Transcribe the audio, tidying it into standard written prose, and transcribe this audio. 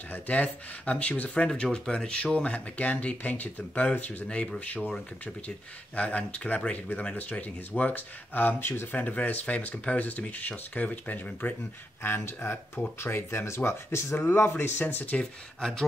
Her death. She was a friend of George Bernard Shaw. Mahatma Gandhi painted them both. She was a neighbour of Shaw and contributed and collaborated with him illustrating his works. She was a friend of various famous composers, Dmitri Shostakovich, Benjamin Britten, and portrayed them as well. This is a lovely, sensitive drawing.